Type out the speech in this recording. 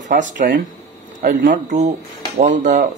First time I will not do all the